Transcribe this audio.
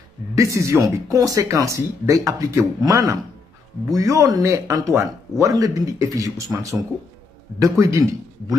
Décision bi, conséquences yi day appliqué wu. Maanaam bu yoon ne Antoine war nga dindi effigie Ousmane Sonko, da koy dindi. Bu.